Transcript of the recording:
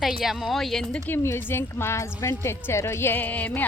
అయ్యామో, ఎందుకు ఈ మ్యూజియంకి మా హస్బెండ్ తెచ్చారో ఏమీ.